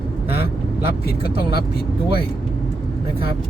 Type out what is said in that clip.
นะรับผิดก็ต้องรับผิดด้วย นะครับ